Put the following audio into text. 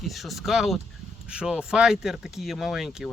Що скаут, що файтер, такі є маленькі.